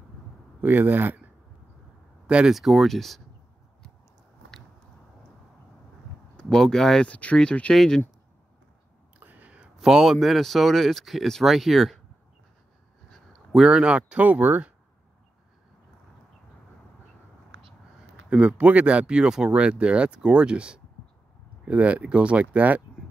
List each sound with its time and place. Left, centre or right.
0.6 s speech: right
2.2 s speech: centre
2.5 s speech: centre
6.3 s speech: centre
7.1 s speech: left
7.7 s speech: centre
9.2 s a sound: right
9.8 s speech: centre
13.1 s speech: centre; by 14.7 s right
18.5 s speech: right